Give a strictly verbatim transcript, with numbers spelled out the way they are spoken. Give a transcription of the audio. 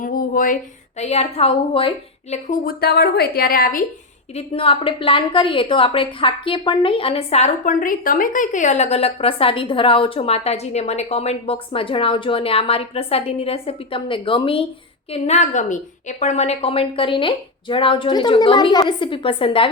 જમવું હોય, તૈયાર થવું હોય, એટલે ખૂબ ઉતાવળ હોય ત્યારે આવી રીતનો આપણે પ્લાન કરીએ તો આપણે થાકીએ પણ નહીં અને સારું પણ રહે. તમે કઈ કઈ અલગ અલગ પ્રસાદી ધરાવો છો માતાજીને, મને કોમેન્ટ બોક્સમાં જણાવજો. અને આ મારી પ્રસાદીની રેસિપી તમને ગમી કે ના ગમી એ પણ મને કોમેન્ટ કરીને જણાવજો. અને જો ગમી આ રેસિપી પસંદ આવી.